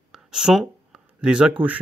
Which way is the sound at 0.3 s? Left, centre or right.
Centre.